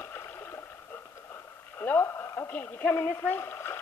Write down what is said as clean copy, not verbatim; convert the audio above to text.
No? Okay, you coming this way?